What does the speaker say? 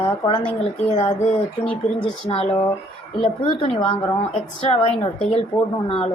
குழந்தைங்களுக்கு ஏதாவது துணி பிரிஞ்சிருச்சுனாலோ, இல்லை புது துணி வாங்குகிறோம், எக்ஸ்ட்ராவாக இன்னொரு தையல் போடணுன்னாலோ.